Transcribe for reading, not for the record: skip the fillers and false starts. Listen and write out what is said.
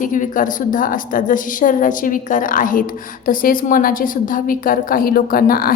विकारसुद्धा असतात. जसे शरीराचे विकार आहेत तसेच मनाचे सुद्धा विकार काही लोकांना.